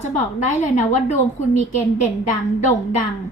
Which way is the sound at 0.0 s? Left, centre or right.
Left.